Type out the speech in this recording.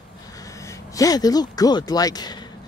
Yeah, they look good. Like,